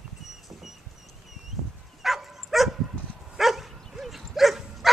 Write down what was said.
(no speech)